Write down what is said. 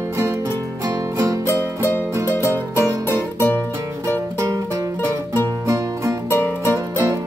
(no speech)